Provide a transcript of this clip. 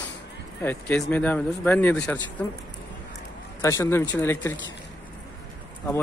Evet, gezmeye devam ediyoruz. Ben niye dışarı çıktım? Taşındığım için elektrik.